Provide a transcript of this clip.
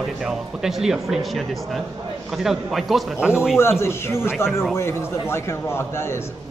Potentially a flinch here this turn. Because it goes for the Thunder Wave. Oh, that's a huge Thunder Wave into the Lycanroc. That is.